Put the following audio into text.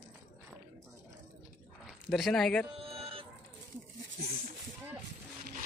दर्शन आहे कर.